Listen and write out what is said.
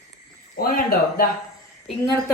ഓനുണ്ടോ ഇതാ ഇങ്ങനത്തെ.